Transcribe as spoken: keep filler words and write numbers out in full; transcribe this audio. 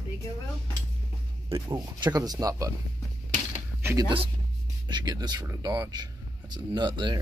Bigger rope? Big, ooh, check out this nut, bud. Should get this. I should get this for the Dodge. That's a nut there.